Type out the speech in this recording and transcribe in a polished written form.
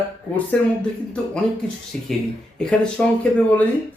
কোর্সের মধ্যে কিন্তু অনেক কিছু শিখিয়ে দিই, এখানে সংক্ষেপে বলে দিই।